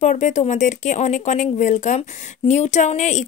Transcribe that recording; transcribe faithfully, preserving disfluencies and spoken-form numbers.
পর্বে তোমাদেরকে অনেক অনেক welcome. New টাউনের।